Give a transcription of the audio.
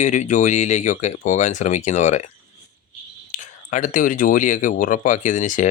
ഒരു ജോലിയിലേക്കൊക്കെ പോകാൻ ശ്രമിക്കുന്നവർ അടുത്ത ഒരു ജോലിയൊക്കെ ഉറപ്പാക്കിയതിന് ശേഷം.